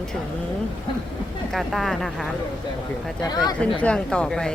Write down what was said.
ถึง กาตาร์นะคะ เราจะไปขึ้นเครื่องต่อไป